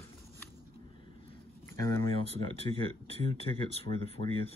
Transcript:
And then we also got two tickets for the 40th